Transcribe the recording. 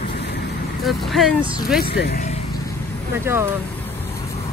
Queen's Residence，那叫。